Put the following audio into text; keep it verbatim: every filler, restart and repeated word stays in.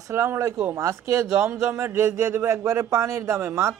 আসসালামু আলাইকুম। আজকে জমজমের ড্রেস দিয়ে দেবো একবারে পানির দামে, মাত্র।